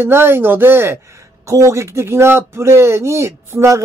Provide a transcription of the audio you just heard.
ないので、攻撃的なプレーにつなが